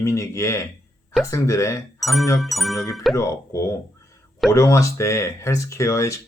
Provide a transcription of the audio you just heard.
이민이기에 학생들의 학력, 경력이 필요 없고 고령화 시대에 헬스케어에